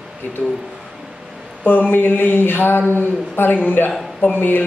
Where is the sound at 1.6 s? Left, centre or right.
Left.